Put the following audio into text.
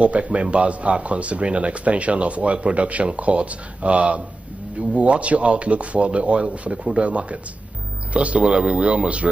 OPEC members are considering an extension of oil production cuts. What's your outlook for the crude oil markets? First of all, I mean, we all must